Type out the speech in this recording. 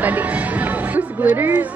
Tadi. Terus glitters.